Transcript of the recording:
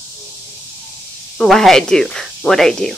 Why I do what I do.